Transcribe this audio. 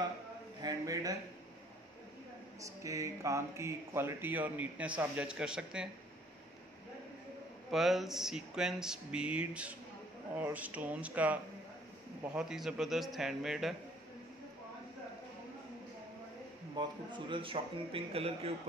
Handmade है। इसके काम की क्वालिटी और नीटनेस आप जज कर सकते हैं। Pearl, sequence, beads और स्टोन्स का बहुत ही ज़बरदस्त हैंडमेड है। बहुत खूबसूरत shocking pink colour के ऊपर।